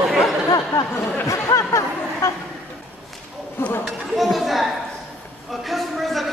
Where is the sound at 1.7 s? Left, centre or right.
Left.